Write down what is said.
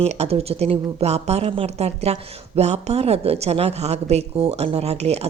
ಅದ್ರ ಜೊತೆ ನೀವು ವ್ಯಾಪಾರ ಮಾಡ್ತಾ ಇರ್ತೀರ, ವ್ಯಾಪಾರ ಚೆನ್ನಾಗಿ ಆಗಬೇಕು ಅನ್ನೋರಾಗಲಿ.